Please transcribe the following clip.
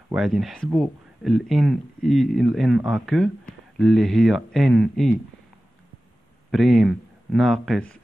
وغادي نحسبوا ال N I ال N aq اللي هي Ni prime ناقص.